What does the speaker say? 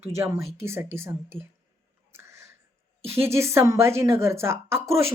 तुझ्या माहितीसाठी सांगते, ही जी संभाजीनगरचा आक्रोश.